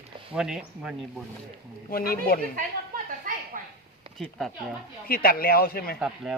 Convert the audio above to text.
วันนี้บน วันนี้บน ที่ตัดแล้ว ที่ตัดแล้วใช่ไหม ตัดแล้ว